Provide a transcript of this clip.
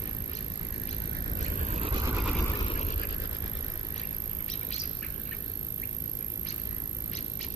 (no speech)